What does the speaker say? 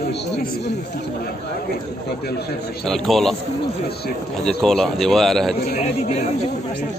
كان الكولا، هذه الكولا هذه واعرة هذه.